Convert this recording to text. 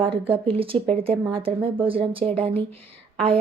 వారుగా పిలిచి పెడితే మాత్రమే భోజనం చేయడాన్ని. ఆయా.